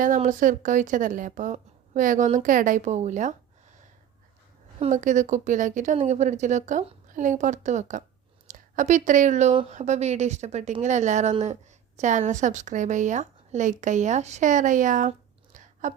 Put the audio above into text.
നമ്മൾ സിർക്ക ഒഴിച്ചതല്ലേ, അപ്പോൾ വേഗമൊന്നും കേടായി പോവില്ല. നമുക്കിത് കുപ്പിയിലാക്കിയിട്ട് ഒന്നെങ്കിൽ ഫ്രിഡ്ജിൽ വെക്കാം, അല്ലെങ്കിൽ പുറത്ത് വെക്കാം. അപ്പോൾ ഇത്രയേ ഉള്ളൂ. അപ്പോൾ വീഡിയോ ഇഷ്ടപ്പെട്ടെങ്കിൽ എല്ലാവരും ഒന്ന് ചാനൽ സബ്സ്ക്രൈബ് ചെയ്യുക, ലൈക്ക് ചെയ്യുക, ഷെയർ ചെയ്യുക.